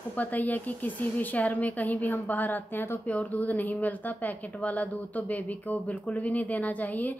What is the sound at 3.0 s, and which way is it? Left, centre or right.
Speech, left.